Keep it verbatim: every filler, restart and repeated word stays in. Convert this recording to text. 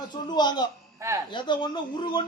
சொல்லுவாங்க. எதை ஒண்ணு உரு.